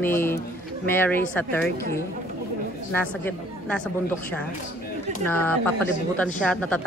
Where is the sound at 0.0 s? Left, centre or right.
Centre.